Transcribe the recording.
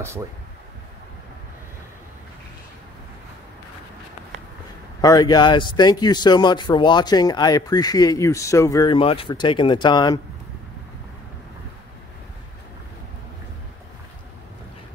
Honestly. All right, guys, thank you so much for watching. I appreciate you so very much for taking the time.